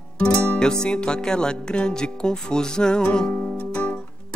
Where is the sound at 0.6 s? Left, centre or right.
Centre.